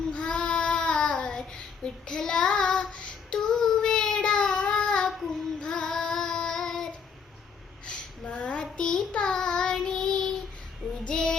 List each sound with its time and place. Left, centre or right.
0.1 s child singing: left
7.9 s a sound: left
8.7 s child singing: centre